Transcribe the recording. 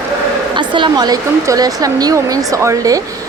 আসসালামু আলাইকুম, চলে আসলাম নিউ ওমেন্স ওয়ার্ল্ডে।